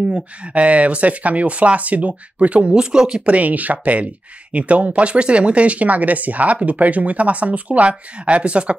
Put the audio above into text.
Você vai ficar meio flácido, porque o músculo é o que preenche a pele. Então, pode perceber, muita gente que emagrece rápido perde muita massa muscular. Aí a pessoa fica